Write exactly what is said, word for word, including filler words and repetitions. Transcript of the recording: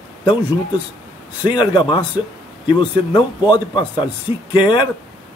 Tão juntas, sem argamassa, que você não pode passar sequer.